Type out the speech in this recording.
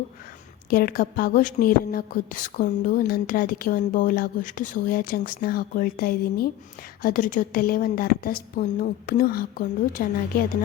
2 cup ಆಗೋಷ್ಟು ನೀರನ್ನು ಕುದಿಸ್ಕೊಂಡು ನಂತರ ಅದಕ್ಕೆ ಒಂದು ಬೌಲ್ ಆಗೋಷ್ಟು ಸೋಯಾ ಚಂಕ್ಸ್ನ ಹಾಕ್ಕೊಳ್ತಾ ಇದ್ದೀನಿ. ಅದ್ರ ಜೊತೆಲೇ ಒಂದು ಅರ್ಧ ಸ್ಪೂನು ಉಪ್ಪನ್ನು ಹಾಕ್ಕೊಂಡು ಚೆನ್ನಾಗಿ ಅದನ್ನು.